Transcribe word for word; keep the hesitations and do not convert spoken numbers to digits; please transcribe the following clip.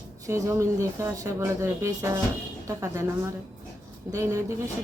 সেই জমিন দেখে সে বলে যে বেচা টাকা দেন আমারে, দেয় নাই দেখে সে।